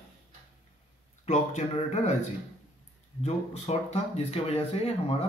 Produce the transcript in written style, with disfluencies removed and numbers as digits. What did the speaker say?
Clock generator IC जो short था, जिसके वजह से हमारा।